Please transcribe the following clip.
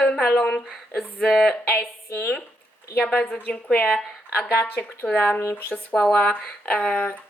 Melon z Essie. Ja bardzo dziękuję Agacie, która mi przysłała.